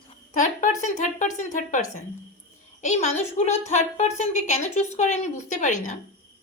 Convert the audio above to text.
Third person, third person, third person. এই মানুষগুলো third পার্সনকে কেন চুজ করে আমি বুঝতে পারি না।